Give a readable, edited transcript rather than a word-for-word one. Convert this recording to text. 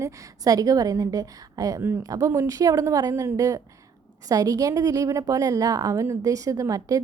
സരിക പറയുന്നുണ്ട്. അപ്പോൾ മുൻഷി അവിടെ നിന്ന് പറയുന്നുണ്ട്, സരികേന്റെ ദിലീപിനെ പോലെയല്ല അവൻ ഉദ്ദേശിച്ചത്, മറ്റേ.